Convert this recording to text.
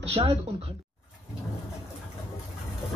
शायद उन खंड।